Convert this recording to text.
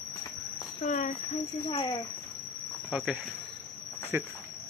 I'm too tired. Okay, sit.